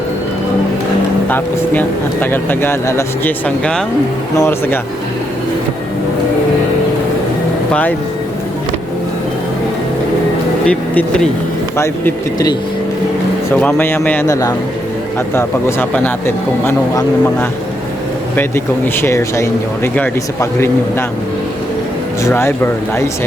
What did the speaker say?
Tapos nga, ang tagal-tagal, alas 10 hanggang, anong oras na ga? 5:53. 5:53. So mamaya-maya na lang at pag-usapan natin kung ano ang mga pwede kong i-share sa inyo regarding sa pag-renew ng driver license.